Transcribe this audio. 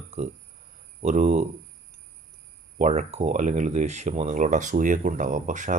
ഒരു വഴക്കോ അല്ലെങ്കിൽ ദേഷ്യമോ നിങ്ങളോട് അസൂയൊക്കെ ഉണ്ടാവാം. പക്ഷെ.